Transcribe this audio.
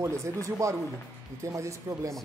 Bolhas, reduziu o barulho, não tem mais esse problema.